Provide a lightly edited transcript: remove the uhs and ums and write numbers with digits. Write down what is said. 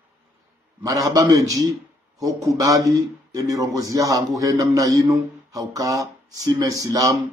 Marahaba mendji, ho kubali emirongozi yahangu he namna yinu, hauka si mesilamu,